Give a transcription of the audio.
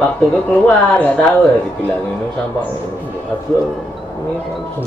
Waktu itu keluar nggak tahu ya, dibilang ini sampah, aduh ini.